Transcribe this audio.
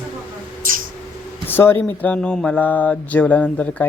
Sorry मित्रांनो, मला जेवल्यानंतर काही.